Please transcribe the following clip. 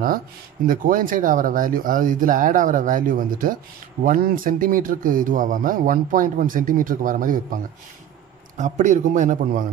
இந்த கோயின்சைட் ஆகிற வேல்யூ, அதாவது இதில் ஆட் ஆகிற வேல்யூ வந்துட்டு 1 சென்டிமீட்டருக்கு இதுவாகாமல் 1.1 சென்டிமீட்டருக்கு வர மாதிரி வைப்பாங்க. அப்படி இருக்கும்போது என்ன பண்ணுவாங்க?